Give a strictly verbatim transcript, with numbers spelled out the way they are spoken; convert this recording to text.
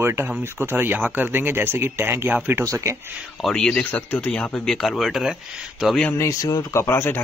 हम इसको थोड़ा यहाँ कर देंगे जैसे कि टैंक यहाँ फिट हो सके। और ये देख सकते हो तो यहाँ पे भी एक कार्बोरेटर है। तो अभी हमने इसे कपड़ा से ढक।